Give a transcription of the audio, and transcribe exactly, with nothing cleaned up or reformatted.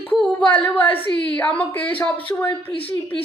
খুব ভালোবাসি, আমাকে সবসময় পিসি পিসি।